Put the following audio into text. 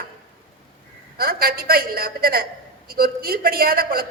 கண்டிப்பா இல்ல, அப்படித்தானே? இது ஒரு கீழ்ப்படியாத குழந்தை.